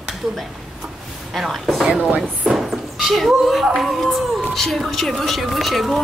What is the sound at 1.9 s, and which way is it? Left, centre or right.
Chopping, right.